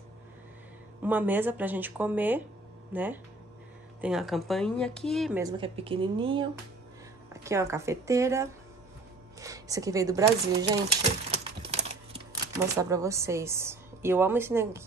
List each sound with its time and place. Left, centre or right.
1.0 s speech: centre
5.4 s speech: centre
7.4 s speech: centre
11.2 s a sound: right